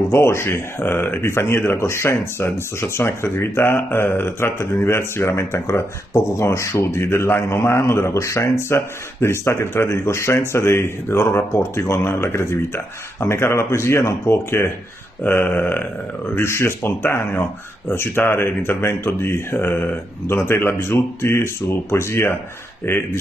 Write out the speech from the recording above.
Voci, epifanie della coscienza, dissociazione e creatività, tratta di universi veramente ancora poco conosciuti, dell'animo umano, della coscienza, degli stati alterati di coscienza, dei loro rapporti con la creatività. A me cara la poesia non può che riuscire spontaneo citare l'intervento di Donatella Bisutti su poesia e